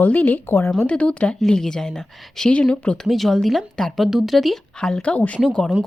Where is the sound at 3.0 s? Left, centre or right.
Centre.